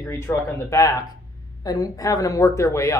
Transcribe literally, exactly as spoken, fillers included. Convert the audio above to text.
Degree truck on the back and having them work their way up.